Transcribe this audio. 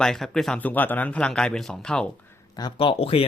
ไปครับเกรด3สูงกว่าตอนนั้นพลังกลายเป็น 2 เท่านะครับก็โอเค